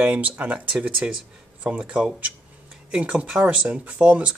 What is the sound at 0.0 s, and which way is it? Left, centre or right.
Speech, right.